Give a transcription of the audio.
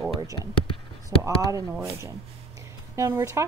Origin. So odd in origin. Now when we're talking